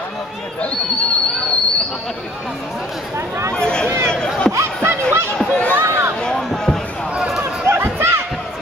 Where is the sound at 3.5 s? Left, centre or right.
Centre.